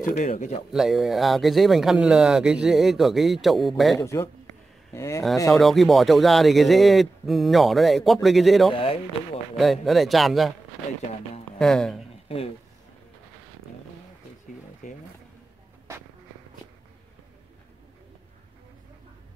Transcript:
Trước đây là cái chậu. Lại cái rễ vành khăn là cái rễ của cái chậu bé. Chậu trước. Sau đó khi bỏ chậu ra thì cái rễ nhỏ nó lại quắp lên cái rễ đó. Đấy, đúng rồi. Đây, nó lại tràn ra. Đây tràn ra. Thế.